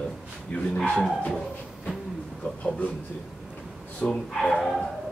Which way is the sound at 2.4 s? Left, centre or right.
Left.